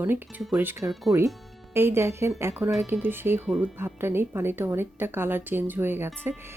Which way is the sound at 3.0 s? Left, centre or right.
Right.